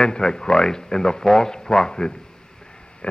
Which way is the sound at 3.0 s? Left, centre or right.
Left.